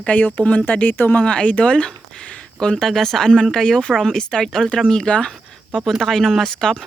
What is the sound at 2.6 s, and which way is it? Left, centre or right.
Speech, centre.